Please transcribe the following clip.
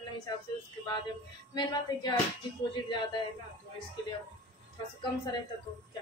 हिसाब से। उसके बाद मेन बात है कि आज डिपॉजिट ज़्यादा है ना, तो इसके लिए थोड़ा सा कम सा रहता तो क्या।